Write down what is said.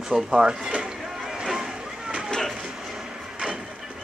Central Park.